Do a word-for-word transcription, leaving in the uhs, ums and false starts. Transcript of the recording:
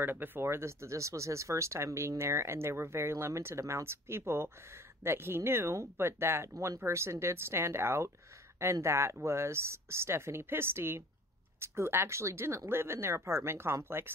Before. This, this was his first time being there, and there were very limited amounts of people that he knew, but that one person did stand out, and that was Stephanie Pistey, who actually didn't live in their apartment complex.